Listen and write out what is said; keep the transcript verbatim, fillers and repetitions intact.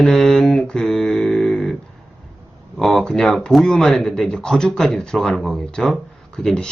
그, 어, 그냥 보유만 했는데 이제 거주까지 들어가는 거겠죠. 그게 이제.